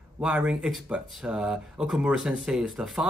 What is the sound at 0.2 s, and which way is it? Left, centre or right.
Speech, centre.